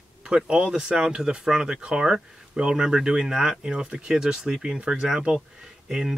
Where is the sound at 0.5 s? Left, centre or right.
Centre.